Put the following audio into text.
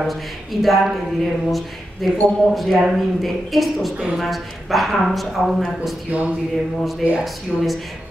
Y darle, diremos, de cómo realmente estos temas bajamos a una cuestión, diremos, de acciones.